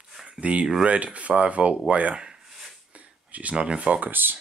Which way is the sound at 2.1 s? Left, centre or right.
Right.